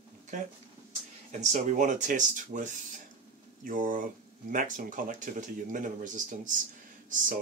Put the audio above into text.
Okay, and so we want to test with your maximum conductivity, your minimum resistance. So